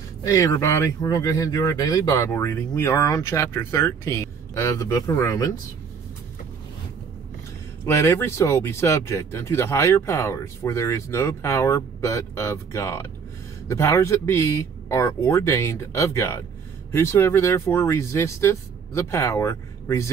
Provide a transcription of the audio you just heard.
Hey everybody, we're going to go ahead and do our daily Bible reading. We are on chapter 13 of the book of Romans. Let every soul be subject unto the higher powers, for there is no power but of God. The powers that be are ordained of God. Whosoever therefore resisteth the power,